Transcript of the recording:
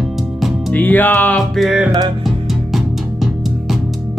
Ja pierdolę.